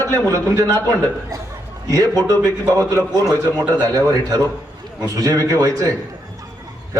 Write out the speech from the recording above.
मुलं, तुमचे नातवंड, हे फोटोपैकी बाबा तुला कोण व्हायचं मोठं झाल्यावर हे ठरव. मग सुजय विखे व्हायचंय. का?